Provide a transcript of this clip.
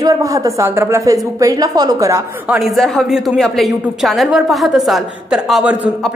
वर पाहत असाल तर आपल्या फेसबुक पेजला फॉलो करा आणि जर हा व्हिडिओ तुम्ही आपल्या यूट्यूब चॅनलवर पाहत असाल तर आवर्जून.